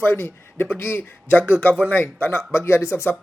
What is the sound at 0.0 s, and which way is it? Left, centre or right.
Speech, left.